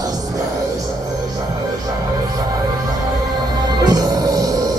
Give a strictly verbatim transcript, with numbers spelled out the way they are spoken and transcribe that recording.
(no speech)